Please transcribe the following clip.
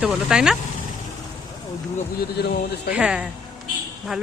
বলো, তাই না? ওই দুর্গা পুজোতে যেরকম আমাদের হ্যাঁ, ভালো।